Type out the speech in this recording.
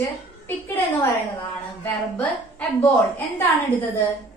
Picked എന്ന് പറയുന്നതാണ് verb. A ball എന്താണ് എടുത്തത്?